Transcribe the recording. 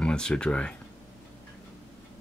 Once they're dry.